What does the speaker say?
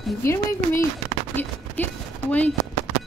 Get away from me. Get away.